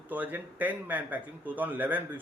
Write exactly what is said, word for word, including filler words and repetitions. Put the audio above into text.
Two thousand ten manufacturing two thousand eleven.